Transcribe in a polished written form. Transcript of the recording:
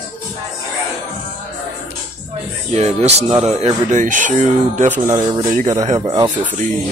Yeah, this is not an everyday shoe. Definitely not an everyday. You gotta have an outfit for these.